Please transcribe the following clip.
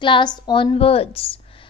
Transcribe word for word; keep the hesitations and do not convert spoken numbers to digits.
Class onwards.